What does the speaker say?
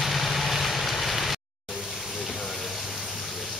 Meyhanesi.